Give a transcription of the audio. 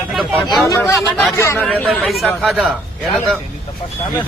તો પકડો, ભાજપના નેતાએ પૈસા ખાધા એને તો.